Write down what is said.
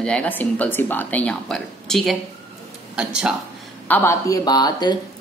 जाएगा, सिंपल सी बात है यहाँ पर, ठीक है। अच्छा, अब आती है बात।